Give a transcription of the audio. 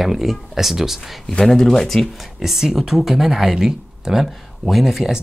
يعمل إيه؟ Acidosis. يبقى أنا دلوقتي ال CO2 كمان عالي، تمام، وهنا في.